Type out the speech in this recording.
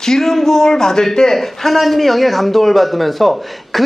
기름 부음을 받을 때 하나님의 영의 감동을 받으면서 그